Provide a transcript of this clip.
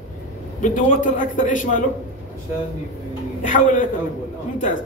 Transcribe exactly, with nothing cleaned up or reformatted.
بده water أكثر، إيش ماله؟ عشان يحول إلى آه. ممتاز.